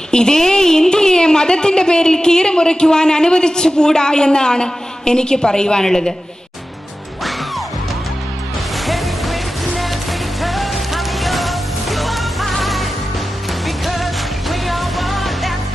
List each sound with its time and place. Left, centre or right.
0.1 s a woman's voice: centre
8.8 s music: centre
10.4 s music: centre